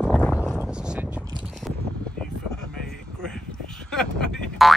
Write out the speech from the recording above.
It's essential. You put me grips.